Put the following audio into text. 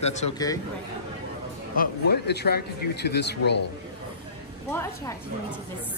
That's okay. What attracted you to this role? What attracted me to this